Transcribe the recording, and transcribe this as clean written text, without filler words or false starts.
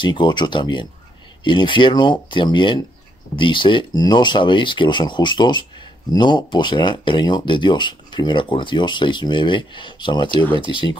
5:8 también. El infierno también dice, no sabéis que los injustos no poseerán el reino de Dios. 1 Corintios 6:9, San Mateo 25.